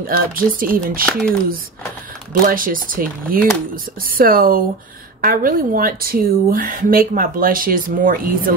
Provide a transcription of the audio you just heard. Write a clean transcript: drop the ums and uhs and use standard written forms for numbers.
Up just to even choose blushes to use. So I really want to make my blushes more easily.